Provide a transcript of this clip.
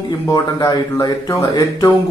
Important ആയിട്ടുള്ള ഏറ്റവും ഏറ്റവും.